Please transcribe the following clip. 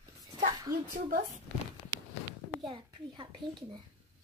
Stop, YouTubers. We got a pretty hot pink in there.